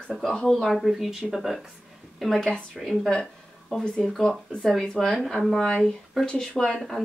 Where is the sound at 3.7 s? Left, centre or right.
Centre.